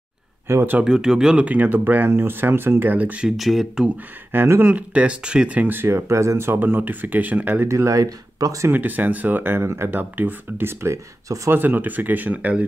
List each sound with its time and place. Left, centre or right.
0.5 s speech: right
0.8 s speech: centre
3.3 s speech: centre
4.3 s speech: right
7.6 s speech: right
8.7 s speech: right
11.6 s speech: right